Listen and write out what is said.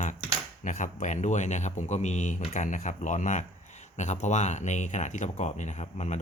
นะครับแหวนด้วยนะครับ ผมก็มีเหมือนกันนะครับ ร้อนมากนะครับ เพราะว่าในขณะที่เราประกอบเนี่ยนะครับ มันมา